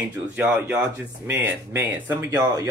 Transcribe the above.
Angels, y'all just, man, some of y'all.